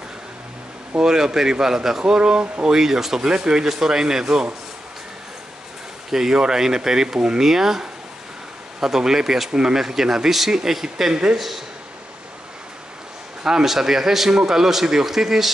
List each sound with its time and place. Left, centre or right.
1.0 s a man's voice: centre
2.1 s a man's voice: right
6.1 s a man's voice: centre
8.8 s a man's voice: centre
13.4 s a man's voice: centre